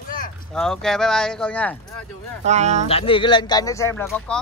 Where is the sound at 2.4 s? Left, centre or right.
Centre.